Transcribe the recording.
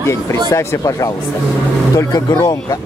День. Представься, пожалуйста. Только громко.